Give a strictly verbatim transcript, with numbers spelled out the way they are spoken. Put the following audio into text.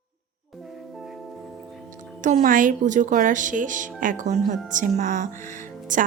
তো মায়ের পুজো করা শেষ, এখন হচ্ছে মা চা।